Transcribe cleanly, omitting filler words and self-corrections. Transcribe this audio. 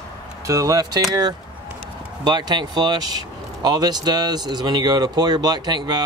To the left here, black tank flush. All this does is when you go to pull your black tank valve,